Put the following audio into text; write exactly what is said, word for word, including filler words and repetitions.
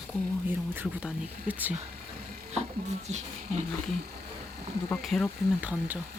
고 이런 거 들고 다니기, 그치? 무기. 어, 무기. 누가 괴롭히면 던져.